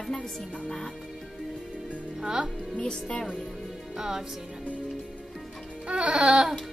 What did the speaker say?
I've never seen that map. Huh? Mysterium. Oh, I've seen it.